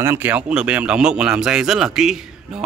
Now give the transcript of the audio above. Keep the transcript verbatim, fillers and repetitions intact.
Ngăn kéo cũng được bên em đóng mộng và làm dây rất là kỹ. Đó.